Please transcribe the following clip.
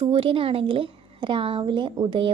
സൂര്യനാണെങ്കിൽ രാവിലെ.